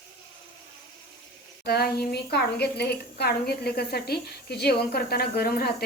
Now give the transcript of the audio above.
आता ही मी काढून घेतले. हे काढून घेतले कशासाठी की जेवण करताना गरम राहते.